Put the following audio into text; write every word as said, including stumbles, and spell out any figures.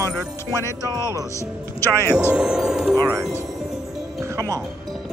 hundred twenty dollars. Giant. All right. Come on.